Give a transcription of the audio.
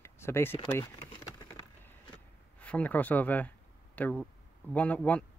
So basically, from the crossover, the one.